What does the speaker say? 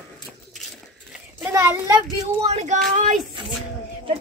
ഇവിടെ നല്ല വ്യൂ ആണ് ഗായ്സ്.